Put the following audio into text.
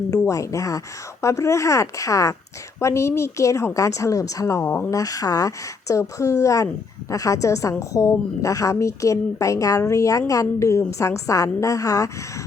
ด้วยนะคะ วันพฤหัสค่ะ วันนี้มีเกณฑ์ของการเฉลิมฉลองนะคะ เจอเพื่อนนะคะ เจอสังคมนะคะ มีเกณฑ์ไปงานเลี้ยงงานดื่มสังสรรค์นะคะ